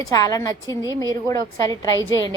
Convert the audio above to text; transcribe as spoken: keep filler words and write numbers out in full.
చాలా నచ్చింది. మీరు కూడా ఒకసారి ట్రై చేయండి.